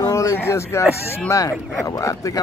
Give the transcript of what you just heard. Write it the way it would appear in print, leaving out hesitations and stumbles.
Surely just got smacked. I think.